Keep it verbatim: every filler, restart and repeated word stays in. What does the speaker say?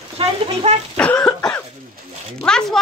Show me the paper. Last one.